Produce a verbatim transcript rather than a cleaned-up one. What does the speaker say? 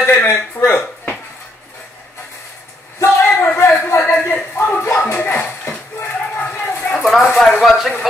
Day, man. For real. Don't ever embarrass me like that again. I'm gonna drop you. That's what I was like about chicken.